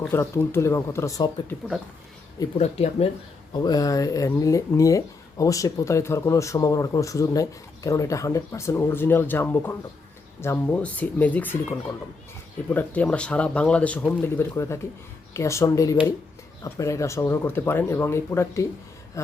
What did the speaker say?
কতটা তুলতুল এবং কতটা সফট একটি প্রোডাক্ট। এই প্রোডাক্টটি আপনার নিয়ে অবশ্যই প্রতারিত হওয়ার কোনো সম্ভাবনার কোনো সুযোগ নাই, কারণ এটা 100% original jumbo condom, jumbo magic silicone condom. এই প্রোডাক্টটি আমরা সারা বাংলাদেশে হোম ডেলিভারি করে থাকি, cash on delivery. আপনারা এটা সংগ্রহ করতে পারেন। এবং এই প্রোডাক্টটি